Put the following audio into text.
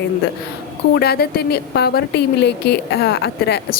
കൂടാതെ തന്നെ പവർ ടീമിലേക്ക് അത്ര.